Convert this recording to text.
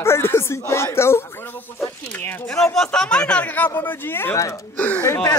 Perdeu 50. Agora eu vou postar 500. Eu não vou postar mais nada, que acabou meu dinheiro.